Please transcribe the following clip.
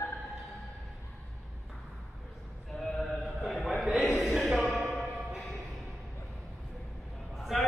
7. 21 days to go. Sorry.